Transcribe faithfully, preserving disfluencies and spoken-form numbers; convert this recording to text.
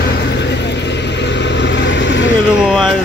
Look at the.